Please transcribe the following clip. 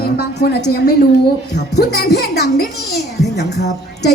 บางคนอาจจะยังไม่รู้ ครับ ผู้แต่งเพลงดังได้นี่ เพลงหยังครับ ใจ